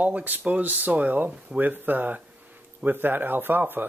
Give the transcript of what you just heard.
All exposed soil with that alfalfa.